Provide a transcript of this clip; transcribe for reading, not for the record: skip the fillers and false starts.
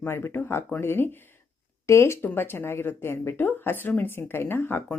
ಮಾಡಿಬಿಟ್ಟು ಹಾಕ್ಕೊಂಡಿದ್ದೀನಿ. ಟೇಸ್ಟ್ ತುಂಬ ಚೆನ್ನಾಗಿರುತ್ತೆ ಅಂದ್ಬಿಟ್ಟು ಹಸಿರು ಮೆಣಸಿನ್ಕಾಯಿನ ಹಾಕ್ಕೊಂಡು.